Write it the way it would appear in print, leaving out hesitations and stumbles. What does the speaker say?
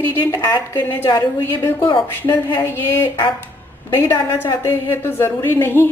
Ingredient add करने जा रही हूँ ये बिल्कुल ऑप्शनल है, ये आप नहीं डालना चाहते हैं तो ज़रूरी नहीं।